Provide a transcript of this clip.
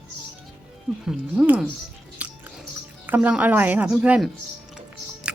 กำลังอร่อยค่ะเพื่อนๆ